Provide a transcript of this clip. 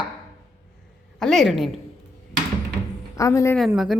ಅಲ್ಲೇ ಇರು ನೀನು. ಆಮೇಲೆ ನನ್ನ ಮಗನ.